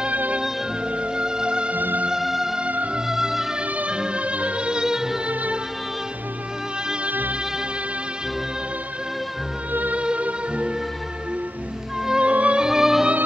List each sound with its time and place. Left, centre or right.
0.1 s music: right
0.9 s music: right
1.7 s music: right
2.0 s music: centre
3.7 s music: right
5.3 s music: right
7.1 s music: right
9.7 s music: right
9.9 s music: right
12.2 s music: right
12.5 s music: centre